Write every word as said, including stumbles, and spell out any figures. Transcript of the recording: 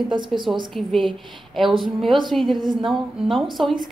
Das pessoas que vê é, os meus vídeos, eles não, não são inscritos.